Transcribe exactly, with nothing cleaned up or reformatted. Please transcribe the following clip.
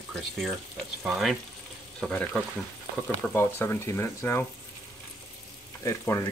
Crispier, that's fine. So I've had it cook, cooking for about seventeen minutes now at four hundred.